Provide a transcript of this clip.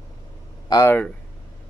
আর।